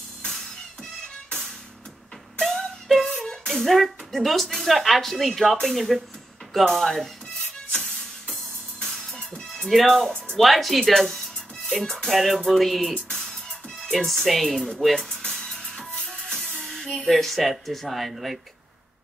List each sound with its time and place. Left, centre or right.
2.4 s music: centre
4.6 s speech: centre
9.5 s speech: centre
15.0 s music: centre
17.0 s speech: centre